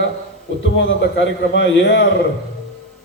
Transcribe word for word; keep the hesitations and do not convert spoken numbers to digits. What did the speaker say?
ಉತ್ತಮವಾದಂಥ ಕಾರ್ಯಕ್ರಮ A R.